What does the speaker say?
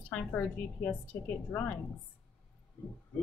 Time for our GPS ticket drawings.